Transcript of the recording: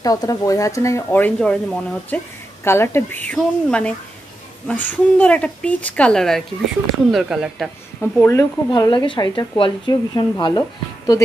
অতটা বোঝা যাচ্ছে না, অরেঞ্জ অরেঞ্জ মনে হচ্ছে। কালারটা ভীষণ মানে সুন্দর একটা পিচ কালার আর কি, ভীষণ সুন্দর কালারটা, পরলেও খুব ভালো লাগে। শাড়িটার কোয়ালিটিও ভীষণ ভালো। তো।